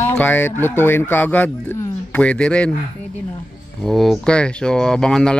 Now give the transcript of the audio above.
Kahit lutuin ka agad, pwede rin. Pwede na. Okay, so abangan na lang.